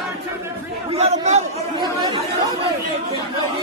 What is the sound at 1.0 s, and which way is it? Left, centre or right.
Chatter, right.